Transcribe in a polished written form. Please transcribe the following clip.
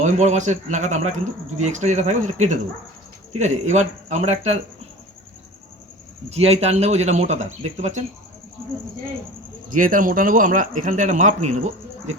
November মাসের নাগাদ আমরা কিন্তু যদি এক্সট্রা যেটা থাকবে সেটা কেটে দেবো, ঠিক আছে। এবার আমরা একটা জিআই তার নেবো, যেটা মোটা তার, দেখতে পাচ্ছেন জিআই তার মোটা নেবো। আমরা এখান থেকে একটা মাপ নিয়ে নেবো যে।